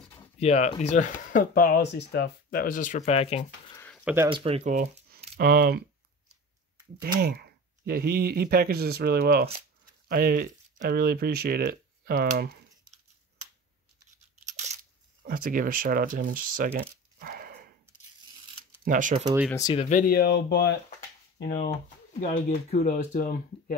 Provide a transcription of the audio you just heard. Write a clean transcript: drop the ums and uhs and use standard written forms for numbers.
Yeah, these are policy stuff. That was just for packing, but that was pretty cool. Dang. Yeah, he packages this really well. I really appreciate it. I have to give a shout out to him in just a second. Not sure if he'll even see the video, but, you know, gotta give kudos to him.